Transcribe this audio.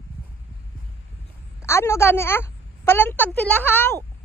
Ano gani ah? Palantag pila haw.